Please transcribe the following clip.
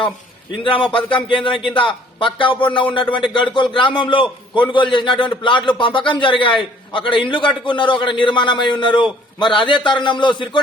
ఇందిరమ్మ పథకం కేంద్రం కింద పక్కా పొన్న ఉన్నటువంటి గడ్కోల్ గ్రామంలో కొనుగోలు చేసినటువంటి ప్లాట్లు పంపకం జరిగాయి. అక్కడ ఇండ్లు కట్టుకున్నారు, అక్కడ నిర్మాణమై ఉన్నారు. మరి అదే తరుణంలో సిరికొండ